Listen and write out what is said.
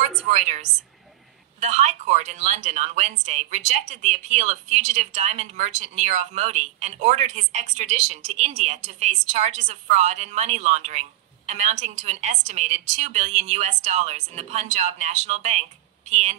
Reuters. The High Court in London on Wednesday rejected the appeal of fugitive diamond merchant Nirav Modi and ordered his extradition to India to face charges of fraud and money laundering, amounting to an estimated $2 billion in the Punjab National Bank, PNB.